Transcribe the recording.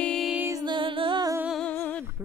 The Lord.